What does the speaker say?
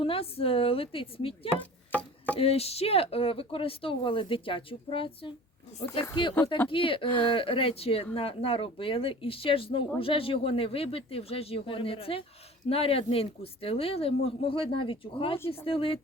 У нас летить сміття. Ще використовували дитячу працю. Отакі речі наробили. І ще ж знову, вже ж його не вибити, вже ж його не це. На ряднинку стелили, могли навіть у хаті стелити.